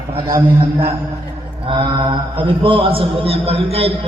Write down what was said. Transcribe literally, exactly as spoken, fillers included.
Napakadaming handa. Ah, kami po ang Sangguniang Barangay.